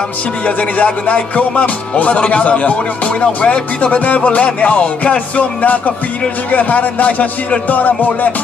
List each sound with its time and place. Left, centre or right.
0.5 s music: left